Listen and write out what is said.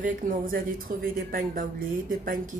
Avec nous, vous allez trouver des pagnes baoulés, des pagnes qui